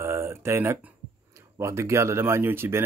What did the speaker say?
Tey nag wax dëgg Yàlla damaa ñëw ci beneen.